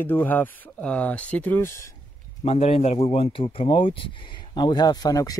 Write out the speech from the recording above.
We do have citrus, mandarin that we want to promote, and we have an